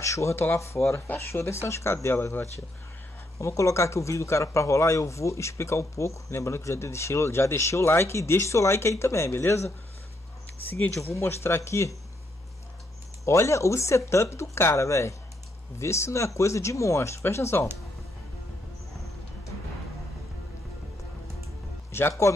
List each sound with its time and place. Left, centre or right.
0.0 s speech: left
3.3 s speech: left
11.0 s speech: left
13.2 s speech: left
21.9 s a sound: left